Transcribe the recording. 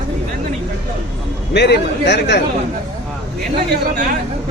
மேரி director. என்ன கேக்குறேன்னா.